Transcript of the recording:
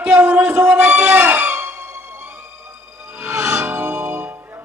ಉರುಳಿಸುವುದಕ್ಕೆ.